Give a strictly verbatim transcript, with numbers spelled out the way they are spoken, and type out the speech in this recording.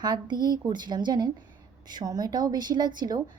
হাত দিয়েই করছিলাম জানেন, সময়টাও বেশি লাগছিল।